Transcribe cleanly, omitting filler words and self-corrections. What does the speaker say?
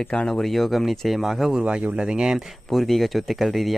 ஒரு யோகம் நிச்சயமாக உருவாகியுள்ளதுங்க. பூர்வீக சொத்துக்கள் ரீதியாக.